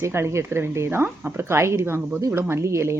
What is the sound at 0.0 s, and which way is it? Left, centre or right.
Speech, right.